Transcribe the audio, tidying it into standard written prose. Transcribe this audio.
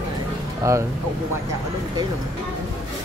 Ừ. Không mua 300 ở đúng ký luôn.